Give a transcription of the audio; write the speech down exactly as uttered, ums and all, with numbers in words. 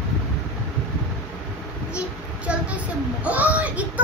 ये चलते से ये तो।